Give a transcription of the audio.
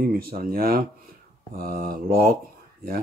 Misalnya log ya.